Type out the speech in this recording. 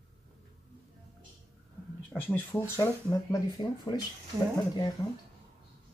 Dus als je hem eens voelt zelf met die vinger, voel eens. Met je eigen hand.